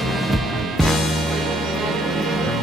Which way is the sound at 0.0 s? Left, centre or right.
Centre.